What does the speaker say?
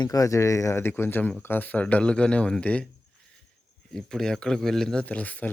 ఇంకా అది కొంచెం కాస్త డల్గానే ఉంది. ఇప్పుడు ఎక్కడికి వెళ్ళిందో తెలుస్తా.